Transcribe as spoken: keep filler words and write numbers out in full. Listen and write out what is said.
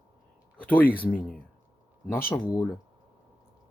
Хто їх змінює? Наша воля.